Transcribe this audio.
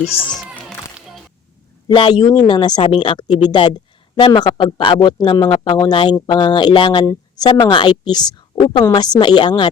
Layunin ng nasabing aktibidad na makapagpaabot ng mga pangunahing pangangailangan sa mga IPs upang mas maiangat.